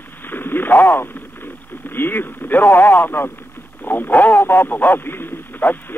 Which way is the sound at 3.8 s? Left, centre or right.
Left.